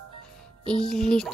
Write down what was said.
Y listo.